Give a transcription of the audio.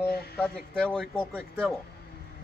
Kad je htelo i koliko je htelo.